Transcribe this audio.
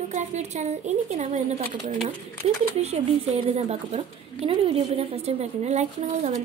Craft channel. இன்றைக்கி நம்ம என்ன பார்க்க போகிறோம்னா பேப்பர் ஃபிஷ் எப்படி செய்கிறது தான் பார்க்க போகிறோம். என்னோடய வீடியோ இப்போ தான் ஃபஸ்ட் டைம் பார்க்கணும்னா லைக் பண்ணுங்க, கமெண்ட்.